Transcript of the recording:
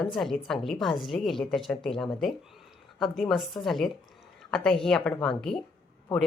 झाली, चांगली भाजली गेली त्याच्या तेलामध्ये, अगदी मस्त झाली आहेत. आता ही आपण वांगी पुढे.